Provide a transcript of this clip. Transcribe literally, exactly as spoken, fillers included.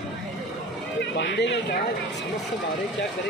बांधेगा क्या समझ से बाहर है, क्या करे।